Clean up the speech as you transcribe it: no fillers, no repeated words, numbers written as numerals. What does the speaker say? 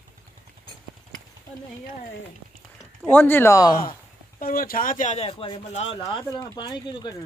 نہیں آئے۔ اونج ہی لا۔ پر اوہ چھاں تے آ جا اک واری، میں لا تے لا، پانی کدوں کڈھنا؟